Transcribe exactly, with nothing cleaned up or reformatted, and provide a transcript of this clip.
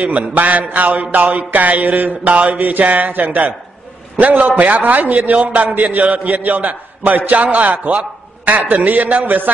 មិនបានឲ្យដោយកាយឬដោយវាចាចឹងទៅ នឹងលោកប្រាប់ហើយ ញាតិញោមដឹងទៀត។ ញាតិញោមថា បើចង់ឲ្យអាគ្រាប់អតនីនឹងវា